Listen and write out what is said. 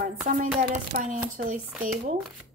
Somebody that is financially stable.